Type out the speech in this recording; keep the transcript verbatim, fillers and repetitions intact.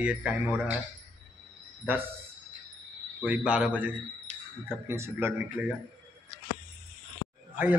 ये टाइम हो रहा है दस, वही बारह बजे उनका फिर से ब्लड निकलेगा। भाई।